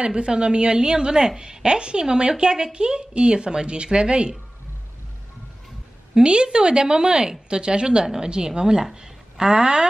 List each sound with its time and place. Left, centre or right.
0.0 s a woman's voice: right
6.1 s a woman's voice: right